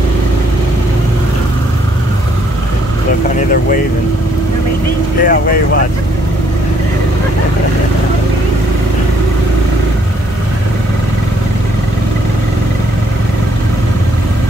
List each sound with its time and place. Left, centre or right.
5.2 s speech: left